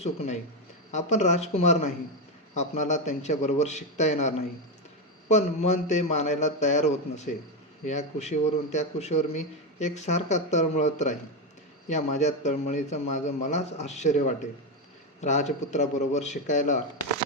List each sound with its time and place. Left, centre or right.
0.9 s a man's voice: left